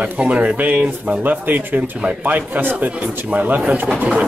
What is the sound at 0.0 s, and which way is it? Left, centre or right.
Speech, right.